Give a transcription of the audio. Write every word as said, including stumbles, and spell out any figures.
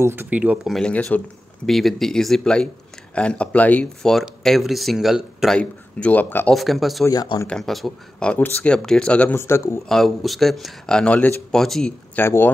Video आपको मिलेंगे। So be with the Easypply and apply for every single tribe, जो आपका ऑफ कैंपस हो या ऑन कैंपस हो, और उसके अपडेट्स अगर मुझ तक उसके नॉलेज पहुंची, चाहे वो।